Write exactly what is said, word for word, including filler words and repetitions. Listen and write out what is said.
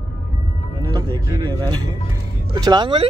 मैंने तो देखी भी है पहले। छलांग वाली।